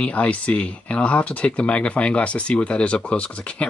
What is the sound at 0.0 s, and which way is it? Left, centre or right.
Speech, left.